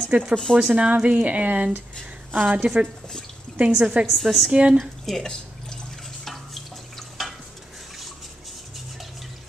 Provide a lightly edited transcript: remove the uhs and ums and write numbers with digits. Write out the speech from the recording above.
It's good for poison ivy and different things that affects the skin. Yes.